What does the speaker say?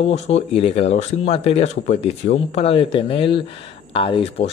Y declaró sin materia su petición para detener a disposición.